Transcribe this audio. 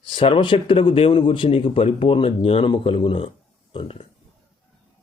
సర్వశక్తులకు దేవుని గురించి నీకు పరిపూర్ణ జ్ఞానము కలుగున అంటున్నాడు.